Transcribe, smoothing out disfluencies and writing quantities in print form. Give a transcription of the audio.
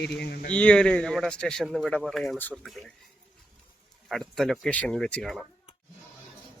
ഈ ഒരു നമ്മുടെ സ്റ്റേഷനിൽ ഇവിടെ പറയാണ് സുഹൃത്തുക്കളെ. അടുത്ത ലൊക്കേഷനിൽ വെച്ച് കാണാം.